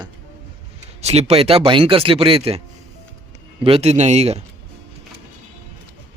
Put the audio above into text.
Slip ಐತಾ? ಭಯಂಕರ slippery ಐತೆ, ಬೀಳ್ತಿದ್ ನಾ ಈಗ.